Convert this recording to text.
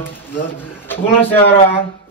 Da. Bună seara!